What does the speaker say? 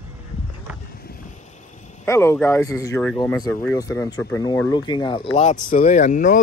Hello guys, this is Yuri Gomez, a real estate entrepreneur, looking at lots today.